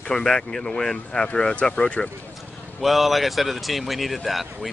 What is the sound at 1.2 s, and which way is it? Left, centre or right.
Speech, left.